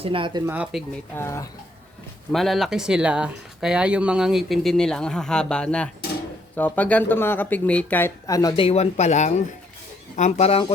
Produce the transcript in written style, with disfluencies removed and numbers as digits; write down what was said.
Natin mga pigmate, malalaki sila, kaya yung mga ngipin din nila ang hahaba na. So pag ganito mga kapigmate, kahit ano, day 1 pa lang, ang paraan ko.